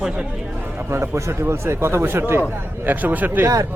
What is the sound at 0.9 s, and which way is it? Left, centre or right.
Speech, right.